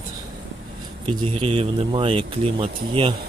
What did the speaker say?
Підігрівів немає, клімат є.